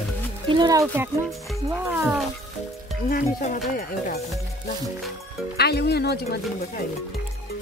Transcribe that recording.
Pillow राउ फ्याँक्नु। नानीसँग चाहिँ एउटा हातमा ल। अहिले उहाँ नजिकमा दिनुपर्छ अहिले।